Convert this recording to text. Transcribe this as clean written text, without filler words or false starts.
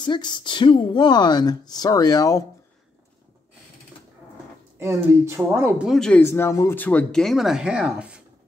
6-2-1. Sorry, Al. And the Toronto Blue Jays now move to a game and a half.